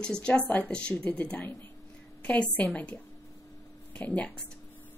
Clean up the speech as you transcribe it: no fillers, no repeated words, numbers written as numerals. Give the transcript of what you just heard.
Which is just like the Shuda D'Dayane. Okay, same idea. Okay, next.